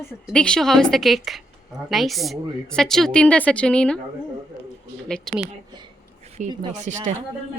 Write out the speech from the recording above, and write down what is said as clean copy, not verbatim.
Deekshu, how is the cake? Nice. Sachu, ತಿಂದ ಸಚ್ಚು ನೀನು? Let me feed my sister.